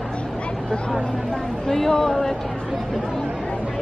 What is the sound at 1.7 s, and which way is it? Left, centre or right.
Speech, centre.